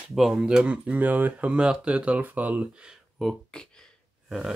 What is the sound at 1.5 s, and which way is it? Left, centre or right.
Speech, centre.